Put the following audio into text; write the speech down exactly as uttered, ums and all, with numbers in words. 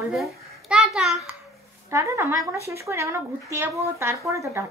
বলবে tata. Tata না মা, এখনো শেষ করিনি, এখনো ঘুরতে যাবো, তারপরে তো টাটা।